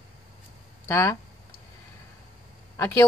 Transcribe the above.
tá? Aqui eu